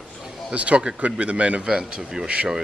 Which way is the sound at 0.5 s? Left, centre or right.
Right.